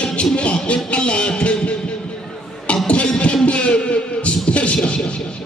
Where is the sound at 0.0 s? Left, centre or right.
Left.